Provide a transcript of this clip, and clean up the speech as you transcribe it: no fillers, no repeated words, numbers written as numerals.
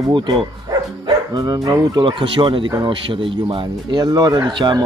Non hanno avuto l'occasione di conoscere gli umani e allora, diciamo,